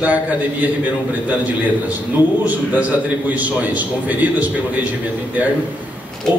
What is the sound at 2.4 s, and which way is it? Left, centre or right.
A man's voice, centre.